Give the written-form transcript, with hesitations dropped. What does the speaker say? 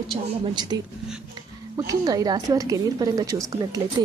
చాలా మంచిది. ముఖ్యంగా ఈ రాశి వారి కెరీర్ పరంగా చూసుకున్నట్లయితే.